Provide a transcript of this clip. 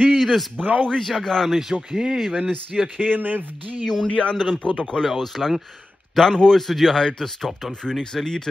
Das brauche ich ja gar nicht. Okay, wenn es dir KNFD und die anderen Protokolle auslangen, dann holst du dir halt das Topton Phoenix Elite.